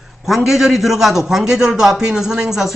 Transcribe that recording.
관계절이 들어가도 관계절도 앞에 있는 선행사.